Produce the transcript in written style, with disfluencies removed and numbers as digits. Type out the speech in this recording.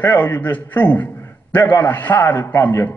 Tell you this truth. They're going to hide it from you.